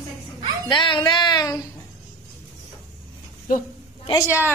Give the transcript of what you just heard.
Dang, dang. Loh, Kesya.